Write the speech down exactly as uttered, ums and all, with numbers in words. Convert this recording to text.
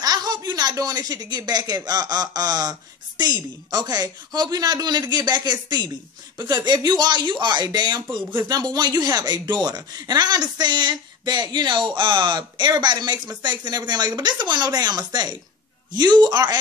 I hope you're not doing this shit to get back at uh, uh, uh, Stevie, okay? Hope you're not doing it to get back at Stevie. Because if you are, you are a damn fool. Because number one, you have a daughter. And I understand that, you know, uh, everybody makes mistakes and everything like that. But this wasn't no damn mistake. You are